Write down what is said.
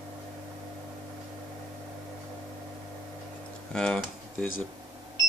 There's a